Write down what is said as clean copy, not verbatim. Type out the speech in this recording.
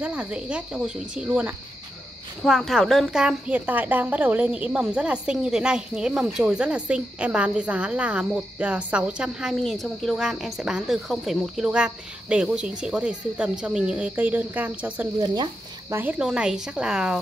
Rất là dễ ghép cho cô chú anh chị luôn ạ. Hoàng thảo đơn cam hiện tại đang bắt đầu lên những cái mầm rất là xinh như thế này, những cái mầm chồi rất là xinh. Em bán với giá là 620.000 cho 1 kg, em sẽ bán từ 0,1 kg để cô chú anh chị có thể sưu tầm cho mình những cái cây đơn cam cho sân vườn nhé. Và hết lô này chắc là.